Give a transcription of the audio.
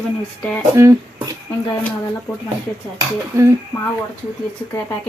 பண்ணி வச்சுட்டேன். வெங்காயம் மிளகாயெல்லாம் போட்டு வணக்கி வச்சாச்சு. மாவு உடச்சி ஊற்றி வச்சிருக்கேன். பேக்கெட்.